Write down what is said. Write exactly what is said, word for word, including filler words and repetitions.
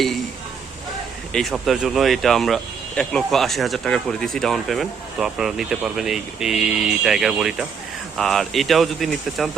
এই এই সপ্তাহের জন্য এটা আমরা এক লক্ষ আশি হাজার টাকা করে দিয়েছি ডাউন পেমেন্ট। তো আপনারা নিতে পারবেন এই এই টাইগার বডিটা। আর এটাও যদি নিতে চান।